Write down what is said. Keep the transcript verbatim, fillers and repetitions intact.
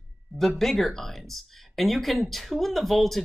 the bigger ions. And you can tune the voltage.